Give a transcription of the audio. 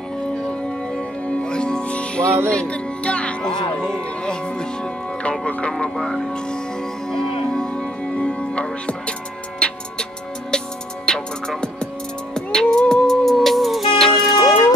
Wale. Don't become a body. I respect. Don't become.